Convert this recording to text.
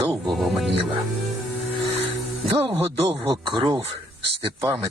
Довго гомоніла. Довго-довго кров степами.